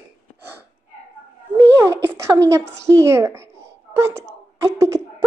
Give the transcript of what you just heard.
Mia is coming up here, but I beg.